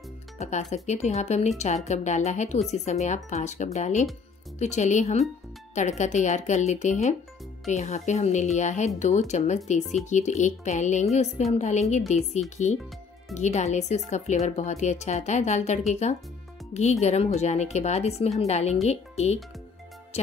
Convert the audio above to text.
पका सकते हैं। तो यहाँ पे हमने 4 कप डाला है, तो उसी समय आप 5 कप डालें। तो चलिए हम तड़का तैयार कर लेते हैं। तो यहाँ पे हमने लिया है 2 चम्मच देसी घी। तो एक पैन लेंगे, उसमें हम डालेंगे देसी घी। घी डालने से उसका फ्लेवर बहुत ही अच्छा आता है दाल तड़के का। घी गर्म हो जाने के बाद इसमें हम डालेंगे 1